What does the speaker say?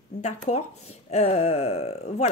D'accord? Voilà.